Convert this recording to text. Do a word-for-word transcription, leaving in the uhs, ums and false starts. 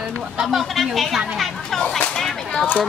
លក់តែមានភ្ញៀវខ្លាំងហើយ។ អរគុណ។